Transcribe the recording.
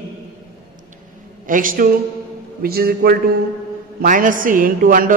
X2 which is equal to minus c into under.